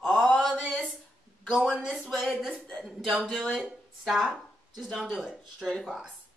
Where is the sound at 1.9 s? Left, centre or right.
Centre.